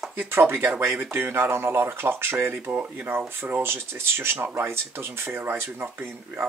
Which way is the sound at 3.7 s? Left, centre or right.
Right.